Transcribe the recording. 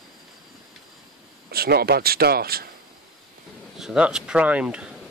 It's not a bad start. So that's primed.